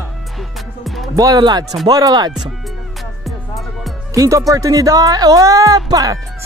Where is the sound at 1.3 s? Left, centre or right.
Right.